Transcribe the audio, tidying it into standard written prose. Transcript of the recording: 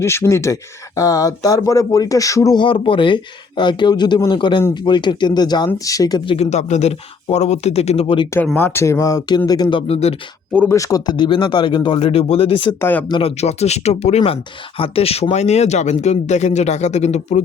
মিনিটে। তারপরে পরীক্ষা শুরু হওয়ার পরে কেউ যদি মনে করেন পরীক্ষার কেন্দ্রে যান, সেই ক্ষেত্রে কিন্তু আপনাদের পরবর্তীতে কিন্তু পরীক্ষার মাঠে বা কেন্দ্রে কিন্তু আপনাদের প্রবেশ করতে দিবে না, তারা কিন্তু অলরেডি বলে দিচ্ছে। তাই আপনারা যথেষ্ট পরিমাণ হাতে সময় নিয়ে যাবেন। কিন্তু দেখেন যে ঢাকাতে কিন্তু